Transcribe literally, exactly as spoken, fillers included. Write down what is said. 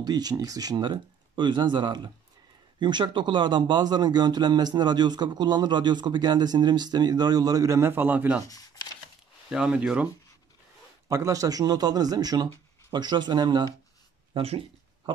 Olduğu için X ışınları o yüzden zararlı. Yumuşak dokulardan bazılarının görüntülenmesinde radyoskopi kullanılır. Radyoskopi genelde sindirim sistemi, idrar yolları, üreme falan filan. Devam ediyorum. Arkadaşlar şunu not aldınız değil mi şunu? Bak şurası önemli ha. Yani şunu.